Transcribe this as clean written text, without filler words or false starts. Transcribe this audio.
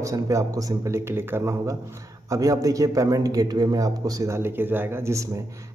Option पे आपको simply click करना होगा। अभी आप देखिए पेमेंट गेटवे में आपको सीधा लेके जाएगा, जिसमें